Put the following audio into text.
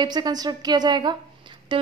से कंस्ट्रक्ट किया जाएगा।